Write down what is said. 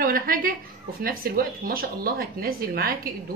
ولا حاجة، وفي نفس الوقت ما شاء الله هتنزل معاكي الدهون.